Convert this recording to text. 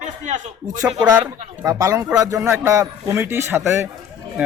উৎসব করার বা পালন করার জন্য একটা কমিটির সাথে।